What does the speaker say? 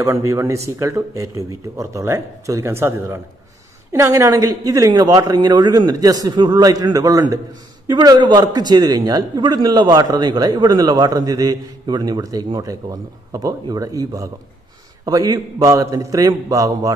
A1 V1 is equal to A2 V2. ഓർത്തോളെ, ചോദിക്കാൻ സാധ്യതകളാണ്. ഇനി അങ്ങനെയാണെങ്കിൽ ഇതിലിങ്ങനെ വാട്ടർ ഇങ്ങനെ ഒഴുകുന്നുണ്ട്, ജസ്റ്റ് ഫുള്ളായിട്ടുണ്ട്, വെള്ളമുണ്ട്. ഇവിടെ ഒരു വർക്ക് ചെയ്ത് കഴിഞ്ഞാൽ ഇവിടെ നിന്നുള്ള വാട്ടർ നിങ്ങളെ ഇവിടെ നിന്നുള്ള വാട്ടർ എന്ത് ചെയ്ത് ഇവിടെ നിന്ന് ഇവിടത്തേക്ക് ഇങ്ങോട്ടേക്ക് വന്നു. അപ്പോൾ ഇവിടെ ഈ ഭാഗം, അപ്പോൾ ഈ ഭാഗത്തിന് ഇത്രയും ഭാഗം.